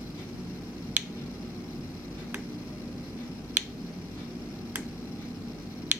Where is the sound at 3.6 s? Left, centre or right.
Centre.